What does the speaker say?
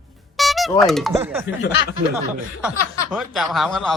โอ้ย เฮ้ยจับหามกันออก